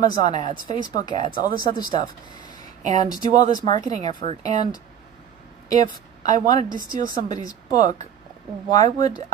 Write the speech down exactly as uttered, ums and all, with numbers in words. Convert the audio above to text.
Amazon ads, Facebook ads, all this other stuff, and do all this marketing effort. And if I wanted to steal somebody's book, why would